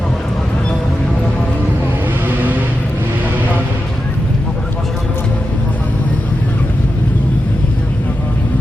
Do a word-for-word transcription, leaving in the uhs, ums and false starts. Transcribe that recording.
(no speech)